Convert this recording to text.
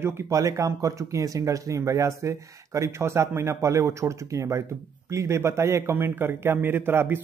जो कि पहले काम कर चुकी हैं इस इंडस्ट्री में भाई, आज से करीब 6-7 महीना पहले वो छोड़ चुकी हैं भाई। तो प्लीज़ भाई बताइए कमेंट करके, क्या मेरे तरह भी।